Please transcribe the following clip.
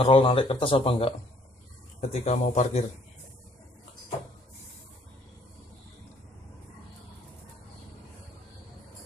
Roll narik kertas apa enggak ketika mau parkir.